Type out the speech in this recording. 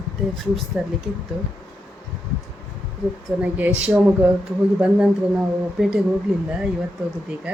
ಮತ್ತು ಫ್ರೂಟ್ಸ್ ತರಲಿಕ್ಕಿತ್ತು. ಋತ್ವನಿಗೆ ಶಿವಮೊಗ್ಗಕ್ಕೆ ಹೋಗಿ ಬಂದ ನಂತರ ನಾವು ಪೇಟೆಗೆ ಹೋಗಲಿಲ್ಲ, ಇವತ್ತು ಹೋಗುದೀಗ.